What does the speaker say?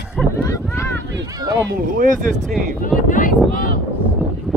Who is this team? Oh, nice ball.